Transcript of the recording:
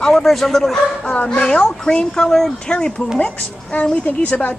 Oliver's a little male, cream-colored Terripoo mix, and we think he's about